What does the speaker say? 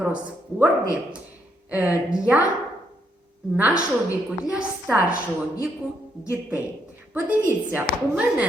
Кросворди для нашого віку, для старшого віку дітей. Подивіться, у мене